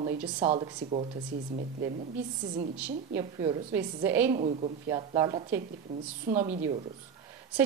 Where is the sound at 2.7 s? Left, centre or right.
Centre.